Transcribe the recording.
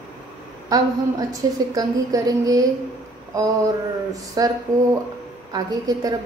अब हम अच्छे से कंघी करेंगे और सर को आगे की तरफ।